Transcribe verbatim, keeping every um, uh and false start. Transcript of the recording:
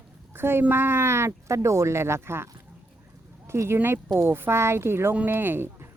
เคยมาตะโดนเลยล่ะค่ะ ที่อยู่ในโปรไฟล์ที่ลงแน่